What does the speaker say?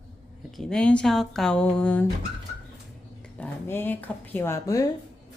여기는 샤워 가운, 그 다음에 커피와 물.